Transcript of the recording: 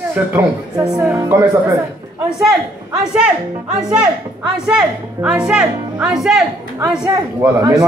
Cette trompe. Sa sœur. Comment elle s'appelle? Angèle, Angèle, Angèle, Angèle, Angèle, Angèle, Angèle. Voilà, maintenant.